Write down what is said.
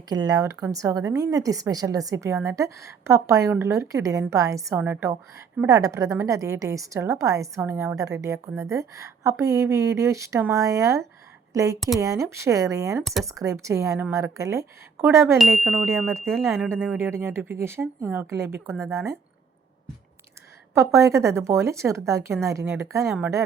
എല്ലാവർക്കും സ്വാഗതം. ഇന്നത്തെ സ്പെഷ്യൽ റെസിപ്പി വന്നിട്ട് പപ്പായ കൊണ്ടുള്ള ഒരു കിടിലൻ പായസമാണ് കേട്ടോ. നമ്മുടെ അടപ്രഥമന്റെ അതേ ടേസ്റ്റുള്ള പായസമാണ് ഞാൻ ഇവിടെ റെഡിയാക്കുന്നത്. അപ്പോൾ ഈ വീഡിയോ ഇഷ്ടമായാൽ ലൈക്ക് ചെയ്യാനും ഷെയർ ചെയ്യാനും സബ്സ്ക്രൈബ് ചെയ്യാനും മറക്കല്ലേ. കൂടാതെ ബെല്ലൈക്കൺ കൂടി അമർത്തിയാൽ ഞാനിടുന്ന വീഡിയോയുടെ നോട്ടിഫിക്കേഷൻ നിങ്ങൾക്ക് ലഭിക്കുന്നതാണ്. പപ്പായൊക്കെ അതുപോലെ ചെറുതാക്കി ഒന്ന് അരിഞ്ഞെടുക്കുക. നമ്മുടെ